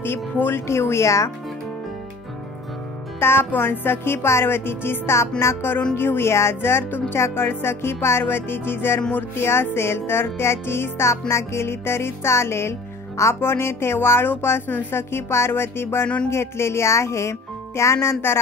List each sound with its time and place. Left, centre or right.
0.0 s music: left
3.2 s speech: left
5.4 s music: left
5.9 s speech: left
9.4 s music: left